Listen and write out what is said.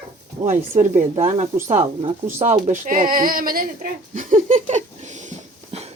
Ой, свербить, да? Накусав, накусав бешкетник. Мене не треба.